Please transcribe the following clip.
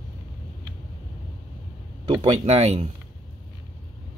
2.9.